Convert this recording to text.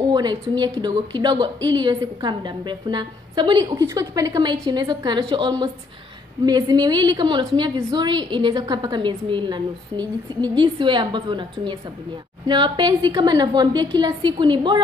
Huo unaitumia kidogo kidogo ili iweze kukaa muda mrefu. Na sabuni ukichukua kipande kama hichi inaweza kukaa nacho almost miezi 2 kama unatumia vizuri, inaweza kukaa mpaka miezi 2.5. Ni jinsi wewe ambavyo unatumia sabuni yako. Na wapenzi, kama ninavyowaambia kila siku, ni bora.